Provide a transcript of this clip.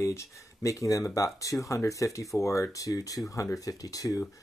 Age, making them about 254 to 252